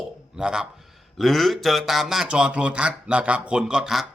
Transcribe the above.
นะครับ หรือเจอตามหน้าจอโทรทัศน์นะครับ คนก็ทัก